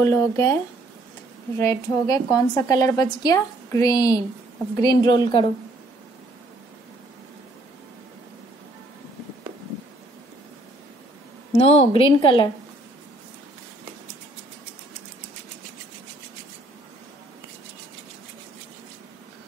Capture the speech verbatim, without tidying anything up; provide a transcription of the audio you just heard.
Role हो गए, red हो गए, कौन सा कलर बच गया? ग्रीन। अब ग्रीन रोल करो। No, green colour.